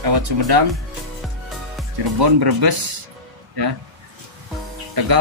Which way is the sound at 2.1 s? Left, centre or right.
Right.